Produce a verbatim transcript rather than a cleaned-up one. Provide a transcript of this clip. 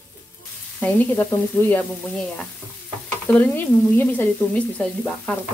Nah, ini kita tumis dulu ya bumbunya ya. Sebenarnya ini bumbunya bisa ditumis, bisa dibakar.